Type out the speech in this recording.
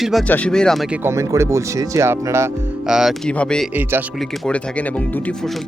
বেশিরভাগ চাষি ভাইয়েরা আমাকে কমেন্ট করে বলছে যে আপনারা কিভাবে এই চাষগুলিকে করে থাকেন এবং দুটি ফসল।